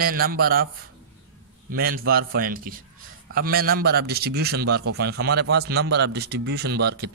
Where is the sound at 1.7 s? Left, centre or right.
Right.